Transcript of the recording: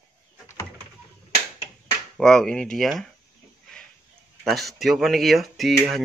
Wow, ini dia. Tas di apa niki ya? Di.